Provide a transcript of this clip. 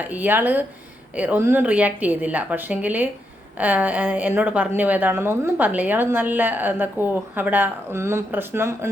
ഇയാൾ ഒന്നും റിയാക്ട് ചെയ്തില്ല. പക്ഷേങ്കിൽ എന്നോട് പറഞ്ഞു പോയതാണെന്നൊന്നും പറഞ്ഞില്ല. ഇയാൾ നല്ല എന്താ അവിടെ ഒന്നും പ്രശ്നം.